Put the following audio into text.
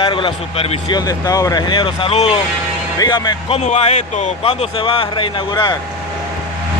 Cargo la supervisión de esta obra. Ingeniero, saludos. Dígame, ¿cómo va esto? ¿Cuándo se va a reinaugurar?